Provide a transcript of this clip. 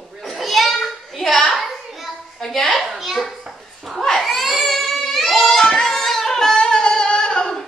Yeah. Yeah? Yeah. Again? Yeah. What? Oh!